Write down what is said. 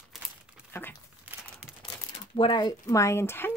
Okay. My intention